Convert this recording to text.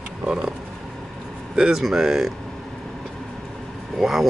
Hold on. This man. Why?